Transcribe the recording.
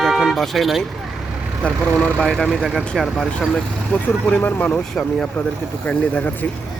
এখন বাসায় নাই, তারপর ওনার বাড়িটা আমি দেখাচ্ছি। আর বাড়ির সামনে প্রচুর পরিমাণ মানুষ, আমি আপনাদেরকে একটু কাইন্ডলি দেখাচ্ছি।